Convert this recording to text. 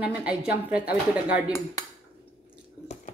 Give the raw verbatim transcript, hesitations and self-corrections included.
Namin, I jumped right away to the garden.